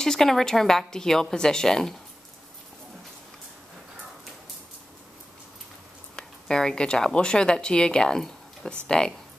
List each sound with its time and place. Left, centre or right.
0.0 s speech: centre
6.4 s speech: centre